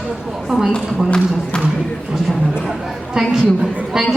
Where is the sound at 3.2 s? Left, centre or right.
Centre.